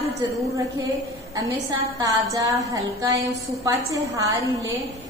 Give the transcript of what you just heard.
जरूर रखें। हमेशा ताजा, हल्का एवं सुपाच्य आहार ही लें।